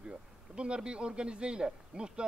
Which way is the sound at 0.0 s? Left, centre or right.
Right.